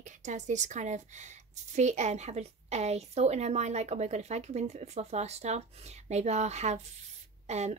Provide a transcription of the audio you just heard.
Does this kind of have a thought in her mind like, oh my god, if I could win for Fasta, maybe I'll have